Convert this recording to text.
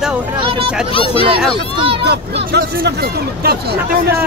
وحنا كنتعذبوا كل عام.